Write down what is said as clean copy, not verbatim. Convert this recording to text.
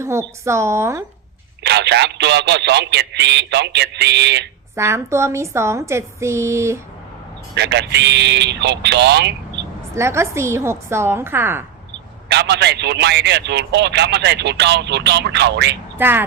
62 อ้าวสามตัวก็274 274 สามตัวมี274 แล้วก็462 แล้วก็462ค่ะ กลับมาใส่สูตรใหม่เด้อสูตรโอ้กลับมาใส่สูตรเก่าสูตรเก่ามันเข่าเด้ จ้า